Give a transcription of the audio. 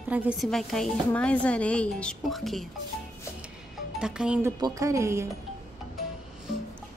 Pra ver se vai cair mais areias. Por quê? Tá caindo pouca areia.